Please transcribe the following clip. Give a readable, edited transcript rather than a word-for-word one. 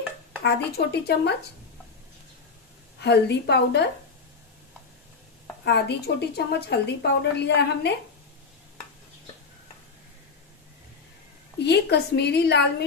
आधी छोटी चम्मच हल्दी पाउडर, आधी छोटी चम्मच हल्दी पाउडर लिया हमने। ये कश्मीरी लाल मिर्च।